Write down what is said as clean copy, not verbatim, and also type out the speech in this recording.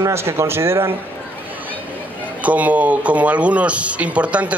Que consideran como algunos importantes.